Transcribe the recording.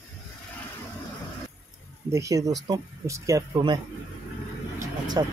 देखिए दोस्तों, उस कैप को मैं अच्छा।